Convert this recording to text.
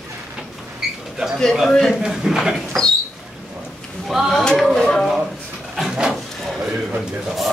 Okay, three. Wow.